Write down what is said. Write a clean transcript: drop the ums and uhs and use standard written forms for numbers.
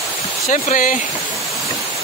Siyempre,